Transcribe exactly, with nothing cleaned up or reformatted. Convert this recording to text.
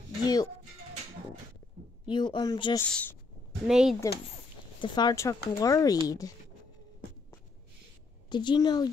You, you um just made the, the fire truck worried. Did you know?